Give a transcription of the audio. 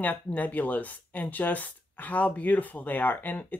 At nebulas and just how beautiful they are. And